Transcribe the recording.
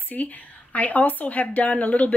I also have done a little bit.